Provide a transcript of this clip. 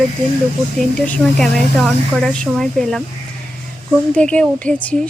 দিন দুপুর 3টের সময় ক্যামেরাটা অন করার সময় পেলাম। ঘুম থেকে উঠেছি।